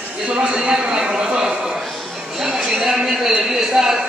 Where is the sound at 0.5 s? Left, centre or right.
Centre.